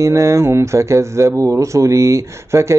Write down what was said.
آتيناهم فكذبوا رسلي. فكيف.